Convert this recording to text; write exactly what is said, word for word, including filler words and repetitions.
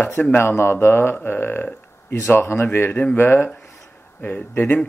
Mənada e, izahını verdim və e, dedim.